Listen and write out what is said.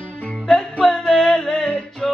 Después del hecho.